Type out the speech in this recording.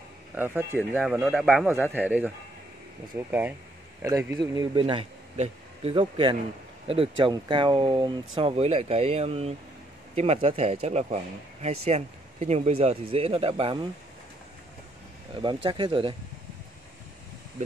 Phát triển ra và nó đã bám vào giá thể đây rồi. Một số cái ở đây, ví dụ như bên này, đây cái gốc kèn nó được trồng cao so với lại cái mặt giá thể chắc là khoảng 2 cm. Thế nhưng bây giờ thì rễ nó đã bám chắc hết rồi đây. Bên